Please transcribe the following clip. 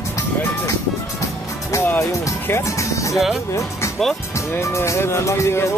Ja, jongens, Gert. Ja? Wat? En lang weekend.